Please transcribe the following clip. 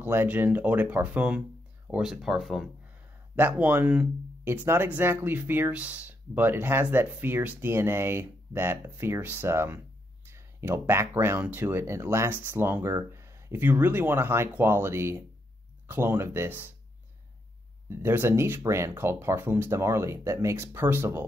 Legend Eau de Parfum, or is it Parfum? That one, it's not exactly fierce, but it has that fierce DNA, that fierce, you know, background to it, and it lasts longer. If you really want a high quality clone of this, there's a niche brand called Parfums de Marly that makes Percival.